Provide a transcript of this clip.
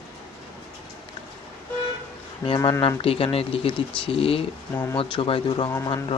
আমি আমার নামটি এখানে লিখে দিচ্ছি, মোহাম্মদ জোবাইদুর রহমান।